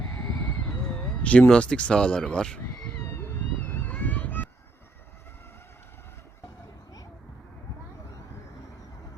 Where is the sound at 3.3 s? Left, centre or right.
Left.